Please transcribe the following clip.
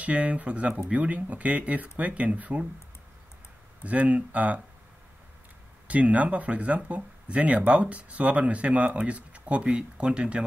For example building, okay, earthquake and flood, then TIN number for example, then about. So hapa tumesema I'll just copy content.